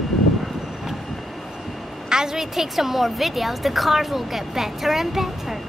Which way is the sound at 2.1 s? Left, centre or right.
Centre.